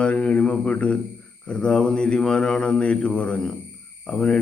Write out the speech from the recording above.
എളിമപ്പെട്ട് കർത്താവ് നീതിമാനാണെന്ന് ഏറ്റുപറഞ്ഞു. അവൻ.